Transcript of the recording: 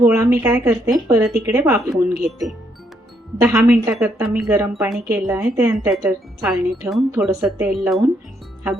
गोळा मी काय करते, परत इकडे वाफवून घेते. 10 मिनिटाकरता मी गरम पाणी केलं आहे ते आणि त्याच्यात चाळणी ठेवून थोडंसं तेल लावून हा.